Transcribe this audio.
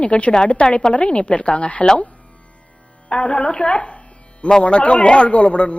நிகழ்ச்சியோட அடுத்த அழைப்பாளர் இணைப்புல இருக்காங்க. Hello. Hello sir. அம்மா வணக்கம், வாழ்க வளமுடன்.